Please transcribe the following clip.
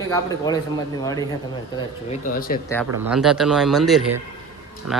એક આપણી કોળી સમાજની વાડી છે, તમે કદાચ જોઈ તો હશે જ તે. આપણે માંધાતાનું આ મંદિર છે અને.